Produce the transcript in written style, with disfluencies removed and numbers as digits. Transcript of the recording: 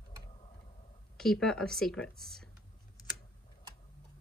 Keeper of Secrets.